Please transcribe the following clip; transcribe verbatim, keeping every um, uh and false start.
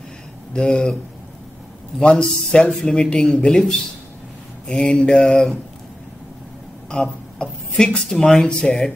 The one's self-limiting beliefs and uh, a, a fixed mindset.